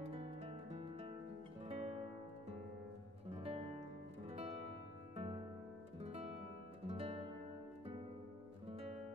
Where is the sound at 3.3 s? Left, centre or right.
Right.